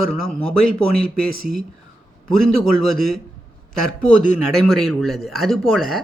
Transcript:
Mobile ஃபோனில் பேசி புரிந்து கொள்வது தற்போது நடைமுறையில் உள்ளது. அதுபோல்.